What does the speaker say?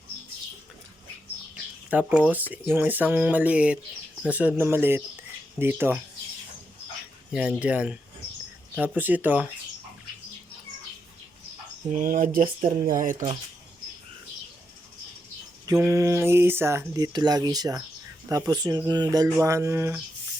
Tapos, yung isang maliit, nasunod na maliit, dito. Yan, dyan. Tapos ito, yung adjuster niya, ito. Yung iisa, dito lagi siya. Tapos yung dalawahan.